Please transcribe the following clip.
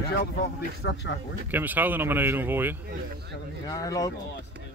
Dezelfde vogel die ik straks zag, hoor. Ik kan mijn schouder naar beneden doen voor je. Ja, hij loopt.